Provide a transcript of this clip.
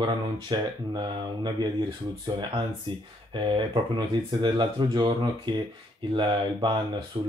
Non c'è una via di risoluzione, anzi è proprio notizia dell'altro giorno che il ban